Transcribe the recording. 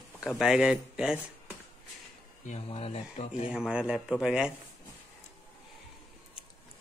का बैग है गैस। ये हमारा लैपटॉप है। ये हमारा लैपटॉप है गैस।